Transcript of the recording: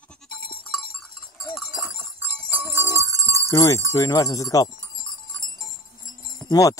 Ruj, ruj, në vashtë se të kap. Mot.